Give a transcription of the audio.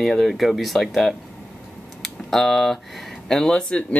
Other gobies like that. Unless it